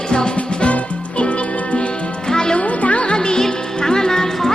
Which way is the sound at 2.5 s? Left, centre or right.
Left.